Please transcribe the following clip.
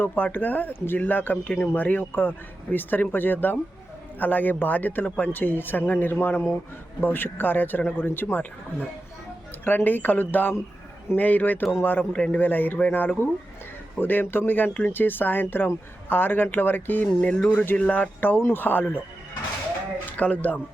పాటుగా జిల్లా కమిటీని మరి ఒక్క విస్తరింపజేద్దాం. అలాగే బాధ్యతలు పంచి సంఘ నిర్మాణము, భవిష్యత్ కార్యాచరణ గురించి మాట్లాడుకుందాం. రండి కలుద్దాం. మే 20 సోమవారం 2024 ఉదయం 9 గంటల నుంచి సాయంత్రం 6 గంటల వరకు నెల్లూరు జిల్లా టౌన్ హాలులో కలుద్దాం.